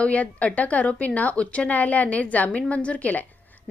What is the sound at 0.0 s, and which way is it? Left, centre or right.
A woman's voice, left.